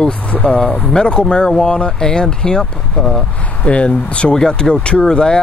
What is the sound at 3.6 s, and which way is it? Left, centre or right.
Speech, left.